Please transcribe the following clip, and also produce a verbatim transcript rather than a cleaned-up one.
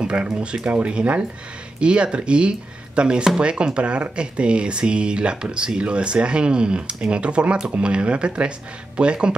Comprar música original y, y también se puede comprar, este, si, las, si lo deseas en, en otro formato como en M P tres, puedes comprar.